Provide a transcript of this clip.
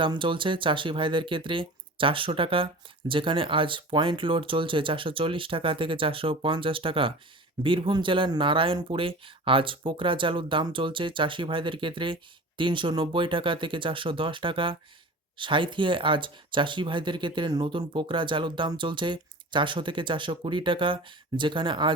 দাম চলছে চাষি ভাইদের ক্ষেত্রে 400 টাকা, যেখানে আজ পয়েন্ট লোড চলছে 440 টাকা থেকে 450 টাকা। বীরভূম জেলার নারায়ণপুরে আজ পোখরাজ আলুর দাম চলছে চাষি ভাইদের ক্ষেত্রে 390 টাকা থেকে 410 টাকা। সাঁইথিয়ায় আজ চাষি ভাইদের ক্ষেত্রে নতুন পোখরাজ আলুর দাম চলছে 400 থেকে 420 টাকা, যেখানে আজ।